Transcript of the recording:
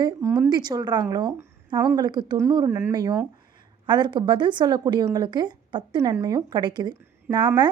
முந்தி சொல்கிறாங்களோ அவங்களுக்கு 90 நன்மையும், அதற்கு பதில் சொல்லக்கூடியவங்களுக்கு 10 நன்மையும் கிடைக்குது. நாம்.